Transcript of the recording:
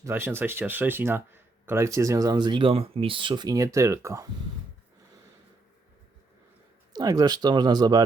2026 i na kolekcję związaną z Ligą Mistrzów i nie tylko. No jak zresztą można zobaczyć.